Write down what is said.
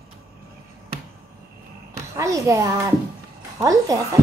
Hulk यार, Hulk ऐसा।